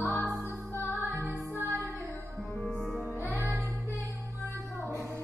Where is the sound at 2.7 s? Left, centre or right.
Centre.